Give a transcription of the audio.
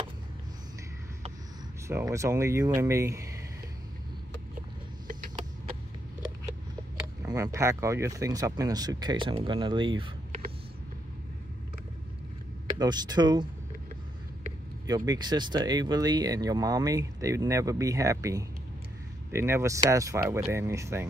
So it's only you and me. I'm gonna pack all your things up in a suitcase and we're gonna leave. Those two, your big sister Avery and your mommy, they would never be happy. They never satisfied with anything.